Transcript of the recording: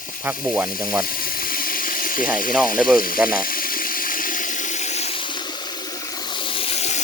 ผักบั่วนี่จังว่าสิให้พี่น้องได้เบิ่งกันนะ